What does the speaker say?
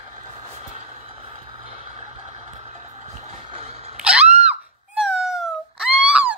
No! Ah!